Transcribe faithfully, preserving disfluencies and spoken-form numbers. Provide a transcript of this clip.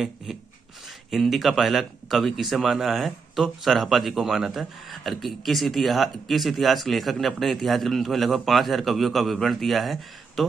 हिंदी का पहला कवि किसे माना है? तो सरहपा जी को माना था। और किस इतिहास किस इतिहास लेखक ने अपने इतिहास ग्रंथ में लगभग पांच हजार कवियों का विवरण दिया है? तो।